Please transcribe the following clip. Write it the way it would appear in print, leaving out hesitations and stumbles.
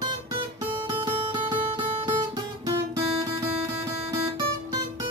(no speech)